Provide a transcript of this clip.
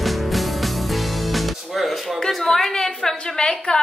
Good morning from Jamaica.